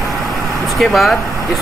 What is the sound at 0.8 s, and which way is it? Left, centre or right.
Speech, centre.